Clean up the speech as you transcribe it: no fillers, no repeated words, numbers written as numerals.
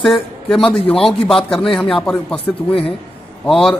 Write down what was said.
से के मध्य युवाओं की बात करने हम यहाँ पर उपस्थित हुए हैं और।